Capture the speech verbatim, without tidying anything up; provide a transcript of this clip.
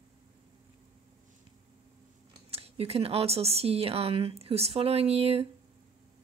You can also see um, who's following you.